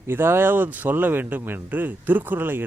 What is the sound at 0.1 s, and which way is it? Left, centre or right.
Speech, right.